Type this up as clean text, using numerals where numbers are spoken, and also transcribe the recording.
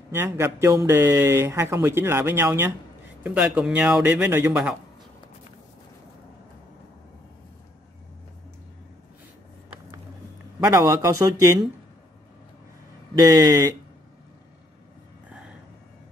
Nhé, gặp chung đề 2019 lại với nhau nhé. Chúng ta cùng nhau đến với nội dung bài học. Bắt đầu ở câu số 9. Đề.